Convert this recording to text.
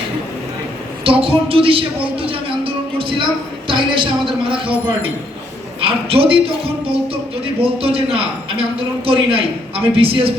তখন যদি সে বলতো যে আমি আন্দোলন করছিলাম, তাইলে সে আমাদের মারা খাওয়া পার্টি। আর যদি তখন বলতো যে না, আমি আন্দোলন করি নাই, আমি বিসিএস।